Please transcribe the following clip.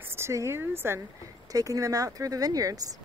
To use and taking them out through the vineyards.